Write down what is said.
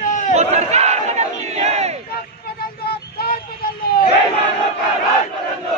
वो सरकार बदलनी है। बदल दो, राज बदल दो। बेईमानों का राज बदल दो।